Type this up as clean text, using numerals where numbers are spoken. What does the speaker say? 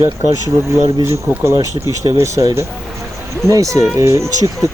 Karşıladılar bizi, kokalaştık işte vesaire. Neyse çıktık.